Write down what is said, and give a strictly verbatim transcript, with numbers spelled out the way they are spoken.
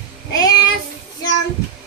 Yes, um,